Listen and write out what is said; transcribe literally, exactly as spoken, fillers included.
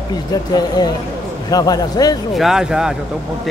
Presidente é, é, já várias vezes? Ou? Já, já, já estou um bom tempo.